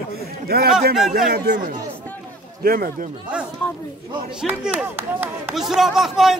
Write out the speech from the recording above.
Gene deme, gene deme. Deme, deme. Şimdi kusura bakmayın.